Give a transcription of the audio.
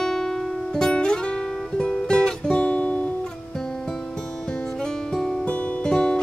(no speech)